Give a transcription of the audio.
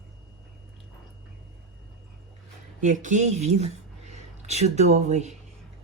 Який він чудовий.